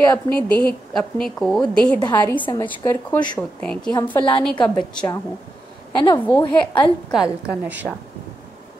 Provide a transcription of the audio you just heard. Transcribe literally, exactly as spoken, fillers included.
अपने देह अपने को देहधारी समझकर खुश होते हैं कि हम फलाने का बच्चा हूँ, है ना, वो है अल्पकाल का नशा।